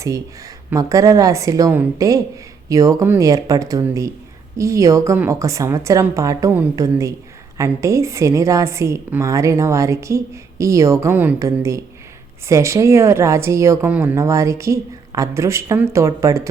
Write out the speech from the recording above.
మకర రాశిలో ఉంటే యోగం ఏర్పడుతుంది. ఈ యోగం ఒక సంవత్సరం పాటు ఉంటుంది. అంటే శని రాశి మారిన వారికి ఈ యోగం ఉంటుంది. శశ రాజయోగం ఉన్నవారికి అదృష్టం తోడ్పడుతుంది.